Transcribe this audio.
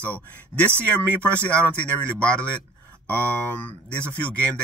So this year, me personally, I don't think they really bottle it. There's a few games.